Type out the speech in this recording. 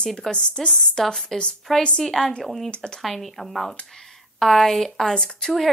Because this stuff is pricey and you only need a tiny amount. I ask two hair.